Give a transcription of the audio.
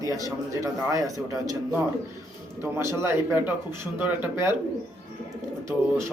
আর সামনে যেটা দাঁড়ায় আছে ওটা হচ্ছে নর। তো মাশাআল্লাহ এই পেয়ারটাও খুব সুন্দর একটা পেয়ার। তো।